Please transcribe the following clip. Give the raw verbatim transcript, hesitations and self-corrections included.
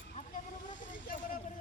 आपल्या बरोबरच.